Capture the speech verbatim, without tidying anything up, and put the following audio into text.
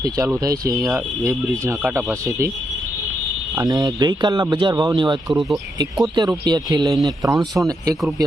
ચાલુ થાય છે અહીંયા વેબ્રિજના કાંટા પાસેથી. અને ગઈકાલના બજાર ભાવની વાત કરું તો એકોતેર રૂપિયાથી લઈને ત્રણસો ને એક રૂપિયા.